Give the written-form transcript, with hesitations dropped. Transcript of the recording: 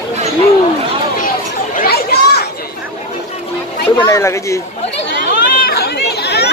Phía bên đây là cái gì?